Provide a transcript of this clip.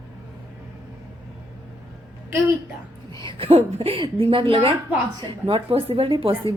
કેવી રીતના? દિમાગ લગા. Not possible. Not possible નહીં, પોસિબલ.